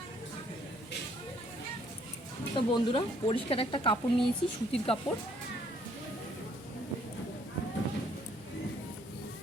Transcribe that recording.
তো বন্ধুরা, পরিষ্কার একটা কাপড় নিয়েছি, সুতির কাপড়।